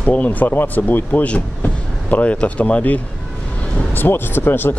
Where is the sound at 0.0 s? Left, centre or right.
Left.